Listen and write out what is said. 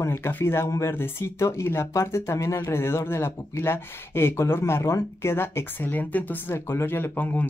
Con el café da un verdecito y la parte también alrededor de la pupila color marrón queda excelente. Entonces el color yo le pongo un